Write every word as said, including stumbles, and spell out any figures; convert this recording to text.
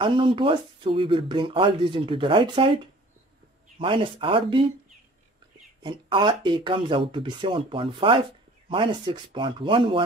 unknown to us, so we will bring all these into the right side, minus R B, and R A comes out to be seven point five minus six point one one.